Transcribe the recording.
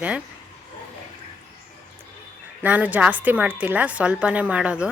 ನಾನು ಜಾಸ್ತಿ ಮಾಡ್ತಿಲ್ಲ, ಸ್ವಲ್ಪನೇ ಮಾಡೋದು.